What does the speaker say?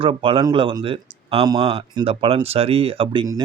பலன்களை வந்து ஆமாம் இந்த பலன் சரி அப்படின்னு.